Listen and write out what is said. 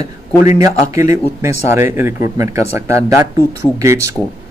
कोल India अकेले उतने सारे रिक्रूटमेंट कर सकता है, that too through GATE score.